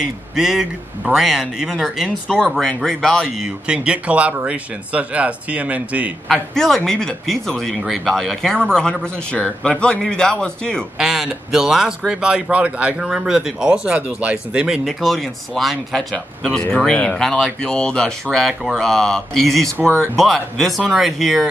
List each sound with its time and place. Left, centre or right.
0.0 s a man's voice: centre
2.2 s a man's voice: centre
3.3 s speech: centre
6.2 s a man's voice: centre
11.0 s a man's voice: centre
13.0 s speech: centre
14.9 s speech: centre
18.5 s speech: centre
18.8 s a man's voice: centre